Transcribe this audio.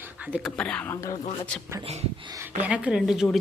அதுக்கப்புறம் அவங்களுக்கு உள்ள செப்பல். எனக்கு 2 ஜோடி.